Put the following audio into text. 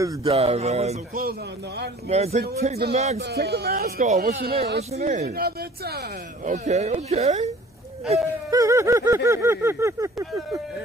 This guy, man. Some clothes on, though. Man, take the mask off. What's your name? What's your name? Another time. Okay, okay. Hey.